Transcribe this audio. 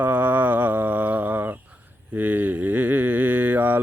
হে।